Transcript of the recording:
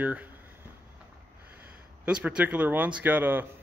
This particular one's got a